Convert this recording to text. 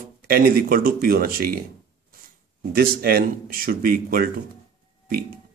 n is equal to p होना चाहिए। This n should be equal to p।